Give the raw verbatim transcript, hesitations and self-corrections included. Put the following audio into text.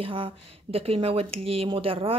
داك المواد اللي مضرة.